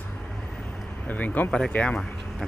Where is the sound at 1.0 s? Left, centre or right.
Left.